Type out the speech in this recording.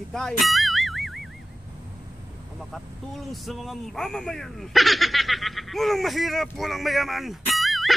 Adhikain na makatulong sa mga mamamayan. Walang mahirap, walang mayaman.